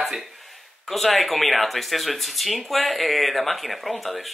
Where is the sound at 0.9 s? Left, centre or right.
Centre.